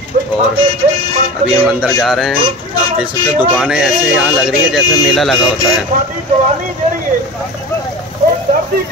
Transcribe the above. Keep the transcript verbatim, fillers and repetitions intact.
और अभी हम अंदर जा रहे हैं। आप देख सकते हो दुकानें ऐसे यहाँ लग रही हैं जैसे मेला लगा होता है।